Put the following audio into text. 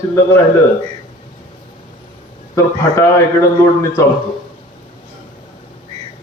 शिल्लक राहिलं तर फाटा इकडं लोडणी चालतो.